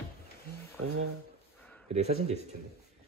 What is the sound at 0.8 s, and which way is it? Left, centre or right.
Speech, right.